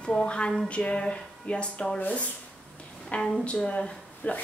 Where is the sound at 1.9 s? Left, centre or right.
Left.